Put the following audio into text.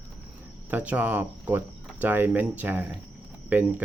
ถ้าชอบกดใจเม้นแชร์ เป็น